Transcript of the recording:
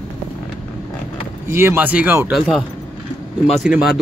ये मासी का होटल था, तो मासी ने बाहर।